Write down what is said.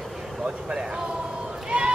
攞支出嚟啊！